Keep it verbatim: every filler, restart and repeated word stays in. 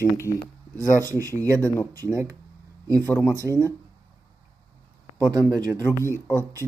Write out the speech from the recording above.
Odcinki. Zacznie się jeden odcinek informacyjny, potem będzie drugi odcinek.